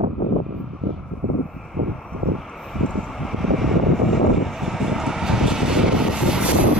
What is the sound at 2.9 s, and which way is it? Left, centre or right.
Vehicle, centre.